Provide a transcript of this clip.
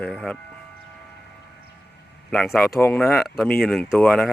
ครับ หลังเสาธงนะฮะจะมีอยู่หนึ่งตัวนะครั